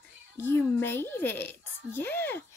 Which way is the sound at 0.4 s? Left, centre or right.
Centre.